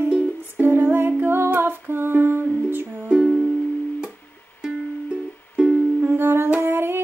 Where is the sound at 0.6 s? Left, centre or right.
Right.